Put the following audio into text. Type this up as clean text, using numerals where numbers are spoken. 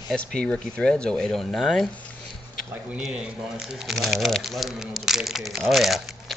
SP Rookie Threads 0809. Like we need any bonuses, because Yeah, really. Letterman was a great case. Oh, yeah.